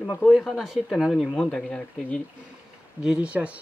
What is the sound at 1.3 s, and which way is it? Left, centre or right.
Speech, centre.